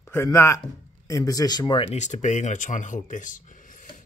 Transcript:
Putting that in position where it needs to be. I'm going to try and hold this.